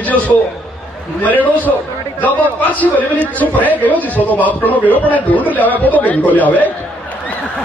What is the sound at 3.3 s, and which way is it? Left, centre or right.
A man's voice, left.